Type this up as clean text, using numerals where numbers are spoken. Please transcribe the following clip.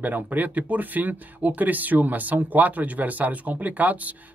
Ribeirão Preto e, por fim, o Criciúma. São quatro adversários complicados.